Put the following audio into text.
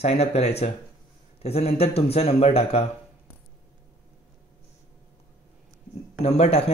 Sign up करायचं. त्याच्यानंतर तुमचा नंबर टाका. नंबर टाकण्या.